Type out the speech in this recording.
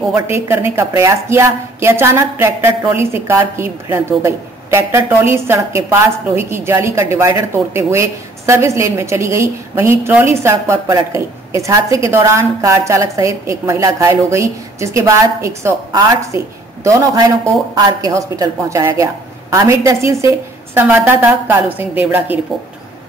Overtake करने का प्रयास किया कि अचानक ट्रैक्टर ट्रॉली से कार की भिड़ंत हो गई। ट्रैक्टर ट्रॉली सड़क के पास लोहे की जाली का डिवाइडर तोड़ते हुए सर्विस लेन में चली गई, वहीं ट्रॉली सड़क पर पलट गई। इस हादसे के दौरान कार चालक सहित एक महिला घायल हो गई, जिसके बाद 108 से दोनों घायलों को RK hospital पहुंचाया गया। आमेट तहसील से संवाददाता कालू सिंह देवड़ा की रिपोर्ट।